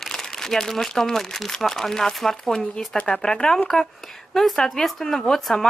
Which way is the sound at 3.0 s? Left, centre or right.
Left.